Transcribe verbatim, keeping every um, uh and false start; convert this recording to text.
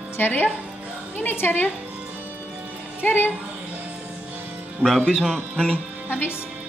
Cheryl? Ini Cheryl. Cheryl. Udah habis ini. Habis.